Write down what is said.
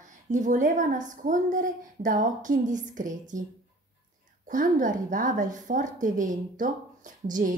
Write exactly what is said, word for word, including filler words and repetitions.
Li voleva nascondere da occhi indiscreti. Quando arrivava il forte vento,